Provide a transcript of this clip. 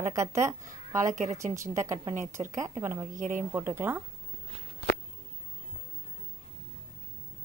அரைக்கத்தை பாலக்கீரை சின்ன சின்னதாக கட் பண்ணி வச்சுருக்கேன். இப்போ நம்ம கீரையும் போட்டுக்கலாம்.